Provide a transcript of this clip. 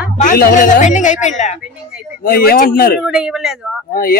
బిల్లులు అవ్వలేదా? పెండింగ్ అయిపోయిందా? ఏమంటున్నారు? కూడా ఇవ్వలేదు.